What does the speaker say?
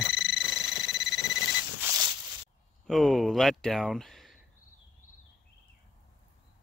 Oh, let down.